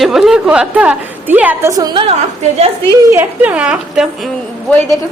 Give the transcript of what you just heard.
বলে কথা, তুই এত সুন্দর আঁকতে যাস, তুই একটা আঁকতে বই দেখে।